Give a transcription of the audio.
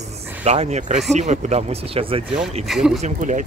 Здание красивое, куда мы сейчас зайдем и где будем гулять.